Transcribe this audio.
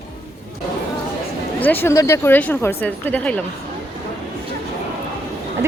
যে সুন্দর ডেকোরেশন করছে, একটু দেখাইলাম।